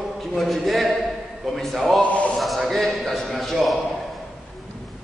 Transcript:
気持ちでごミサをお捧げいたしましょう。